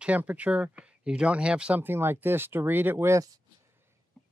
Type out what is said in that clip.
temperature, you don't have something like this to read it with,